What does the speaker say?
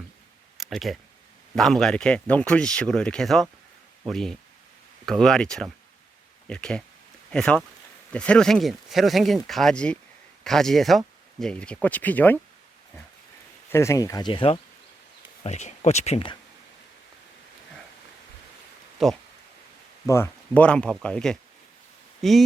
이렇게 나무가 이렇게 넝쿨식으로 이렇게 해서 우리 그 으아리처럼 이렇게 해서 새로 생긴 가지에서 이제 이렇게 꽃이 피죠. 새로 생긴 가지에서 이렇게 꽃이 핍니다. 또 뭘 한번 봐볼까요? 이렇게 이.